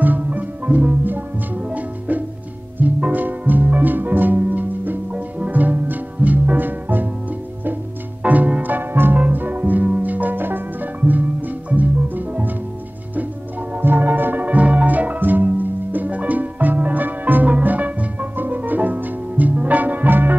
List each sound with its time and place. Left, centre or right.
0.0 s music: right
8.2 s music: right
13.7 s music: right